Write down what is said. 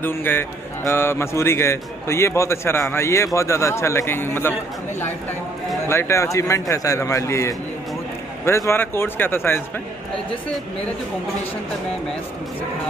गए, मसूरी गए, तो ये बहुत अच्छा रहा ना, ये बहुत ज़्यादा अच्छा लगेंगे, मतलब life time achievement है शायद हमारे लिए ये। वैसे तुम्हारा कोर्स क्या था साइंस में? जैसे मेरा जो कॉम्बिनेशन था, मैं मैथ्स ग्रुप से था।